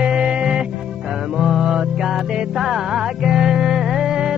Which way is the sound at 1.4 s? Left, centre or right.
Centre.